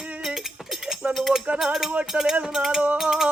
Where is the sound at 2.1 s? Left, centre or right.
Right.